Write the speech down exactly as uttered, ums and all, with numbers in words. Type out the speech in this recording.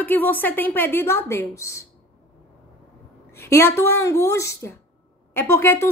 O que você tem pedido a Deus. E a tua angústia é porque tu